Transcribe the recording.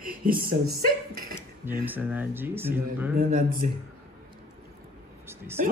He's so sick. James Nnaji, silver. Nanadze. What's this?